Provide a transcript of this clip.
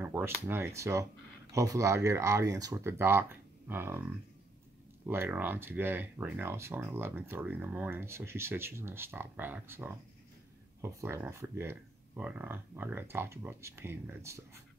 Worse tonight. So hopefully I'll get an audience with the doc later on today. Right now it's only 11:30 in the morning, so she said she's going to stop back. So hopefully I won't forget. But I got to talk to her about this pain med stuff.